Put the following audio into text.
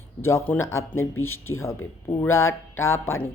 যখন আপনার বৃষ্টি হবে, পুরাটা পানি।